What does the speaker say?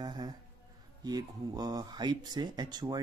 है। ये हाइप से HYDE।